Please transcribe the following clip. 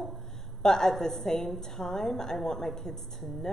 But at the same time, I want my kids to know.